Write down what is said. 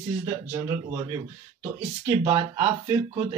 Is the general overview. तो इसके बाद आप फिर खुद।